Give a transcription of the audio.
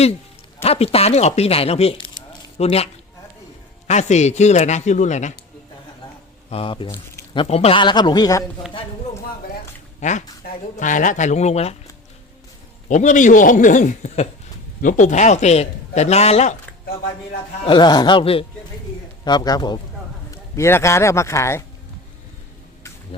ถ้าปิดตานี่ออกปีไหนแล้วพี่ รุ่นเนี้ย54ชื่ออะไรนะชื่อรุ่นอะไรนะ อ๋อปีนั้นงั้นผมมาลาแล้วครับหลวงพี่ครับ ท่านลุงลุงว่างไปแล้ว ฮะ ถ่ายรูป ถ่ายแล้วถ่ายหลวงลุงไปแล้ว ผมก็มีอยู่องค์หนึ่ง หลวงปู่แพ้วเสกแต่นานแล้ว ต่อไปมีราคา อะไรครับพี่ เก็บให้ดี ครับครับผม มีราคาได้เอามาขาย